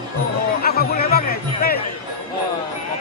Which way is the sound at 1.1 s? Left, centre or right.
Left.